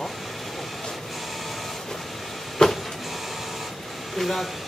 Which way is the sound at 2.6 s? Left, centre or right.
Left.